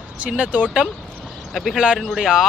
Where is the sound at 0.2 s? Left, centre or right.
Centre.